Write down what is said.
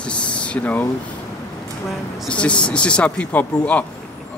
Just, you know, it's just how people are brought up.